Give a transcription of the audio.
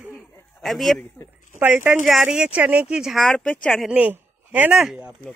अब ये पलटन जा रही है चने की झाड़ पे चढ़ने, है ना।